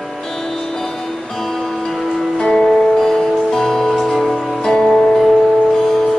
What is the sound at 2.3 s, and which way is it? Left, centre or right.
Music, centre.